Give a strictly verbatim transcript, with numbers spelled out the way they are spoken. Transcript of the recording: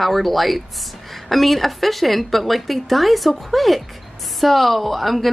Powered lights. I mean, efficient, but like they die so quick. So I'm gonna